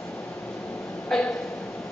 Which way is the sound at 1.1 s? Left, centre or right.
Centre.